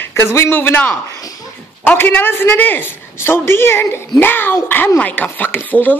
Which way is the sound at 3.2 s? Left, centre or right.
Left.